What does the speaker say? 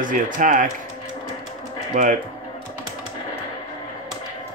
The attack, but.